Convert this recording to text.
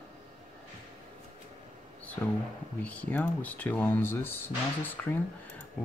So we here, we still on this another screen.